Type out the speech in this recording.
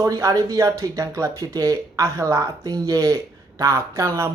ဆော်ဒီအာရေဗျထိပ်တန်းကလပ်ဖြစ်တဲ့အာဟလာအသင်းရဲ့ဒါကမ်းလှမ်း